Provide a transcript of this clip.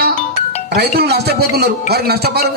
రైతులు నష్టపోతున్నారు. వారికి నష్టపరిహారం.